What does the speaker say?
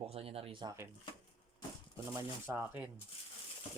Buksan niyo na rin sa akin. Ito naman yung sa akin.